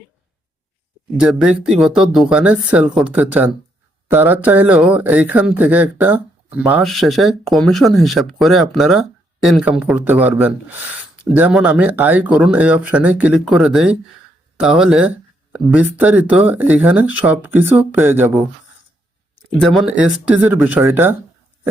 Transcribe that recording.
যে ব্যক্তিগত দোকানে সেল করতে চান, তারা চাইলেও এইখান থেকে একটা মাস শেষে কমিশন হিসাব করে আপনারা ইনকাম করতে পারবেন। যেমন আমি আয় করুন এই অপশানে ক্লিক করে দেই, তাহলে বিস্তারিত এইখানে সব কিছু পেয়ে যাব। যেমন এসটিজির বিষয়টা।